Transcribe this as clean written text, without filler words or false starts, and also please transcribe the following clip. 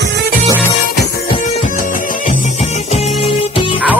(no speech)